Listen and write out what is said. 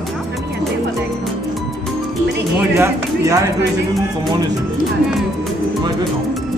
আমি ইয়াতে সদায় খাওঁ। মানে মই ইয়াৰ এইটো ৰেচিপি মোৰ কমন ৰেচিপি, মই এইটোৱে খাওঁ।